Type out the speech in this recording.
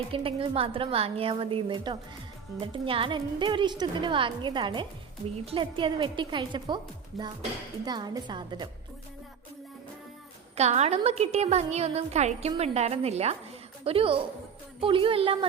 കഴിക്കണ്ടെങ്കിൽ മാത്രം വാങ്ങിയാൽ മതി എന്ന് കേട്ടോ. എന്നിട്ട് ഞാൻ എന്റെ ഒരു ഇഷ്ടത്തിന് വാങ്ങിയതാണ്. വീട്ടിലെത്തി അത് വെട്ടി കഴിച്ചപ്പോൾ ഇതാണ് സാധനം. കാണുമ്പോൾ കിട്ടിയ ഭംഗിയൊന്നും കഴിക്കുമ്പോൾ ഉണ്ടായിരുന്നില്ല. ഒരു പുളിയും എല്ലാം.